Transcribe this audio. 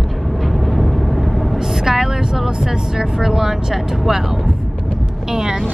Skylar's little sister for lunch at 12. And